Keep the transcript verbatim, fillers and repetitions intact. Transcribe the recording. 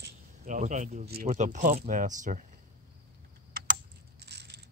Yeah, I'll try and do a V O two With a pump master.